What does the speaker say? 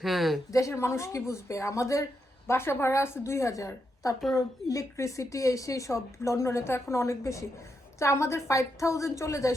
দেশের মানুষ কি বুঝবে? আমাদের বাসা ভাড়া আছে 2000, তারপর ইলেকট্রিসিটি এসে সব, লন্ডনে তো এখন অনেক বেশি। তো আমাদের 5000 চলে যায়।